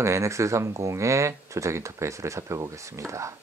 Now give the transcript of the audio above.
NX30의 조작 인터페이스를 살펴보겠습니다.